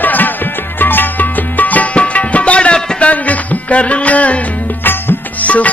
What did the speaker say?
بڑا تنگ کرنا۔